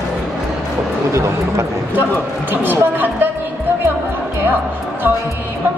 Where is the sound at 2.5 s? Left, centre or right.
Right.